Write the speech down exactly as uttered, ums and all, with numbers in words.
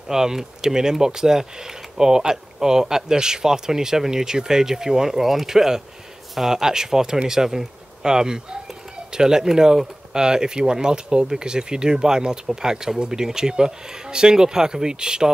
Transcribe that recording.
Um, give me an inbox there, or at or at the Shafaf twenty-seven YouTube page if you want, or on Twitter, uh, at Shafaf twenty-seven, um, to let me know uh, if you want multiple, because if you do buy multiple packs, I will be doing it cheaper. Single pack of each Star